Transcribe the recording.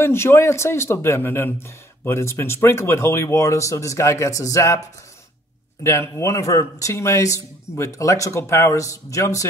Enjoy a taste of them. And then, but it's been sprinkled with holy water, so this guy gets a zap. Then one of her teammates with electrical powers jumps